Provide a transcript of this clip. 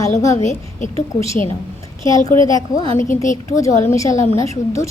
ভালোভাবে একটু কষিয়ে নাও। খেয়াল করে দেখো, আমি কিন্তু একটুও জল মেশালাম না, শুধু।